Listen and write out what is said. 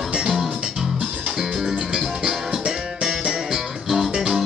(no speech)